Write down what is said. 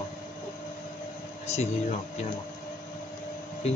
信息就这样编嘛。根。